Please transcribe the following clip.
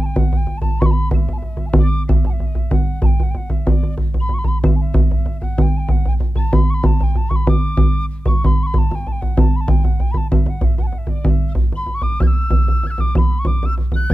(no speech)